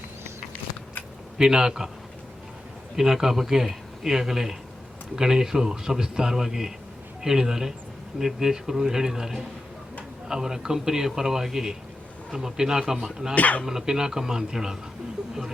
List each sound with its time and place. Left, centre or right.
1.4 s a man's voice: centre
2.9 s a man's voice: centre
13.3 s speech: left
13.7 s a man's voice: centre